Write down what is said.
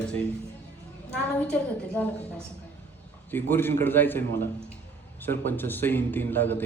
जायचंय. नाना विचारत होते, झालं का काय सकाळी? ती गुरुजींकडे जायचंय मला, सरपंच सहीन तीन लागत.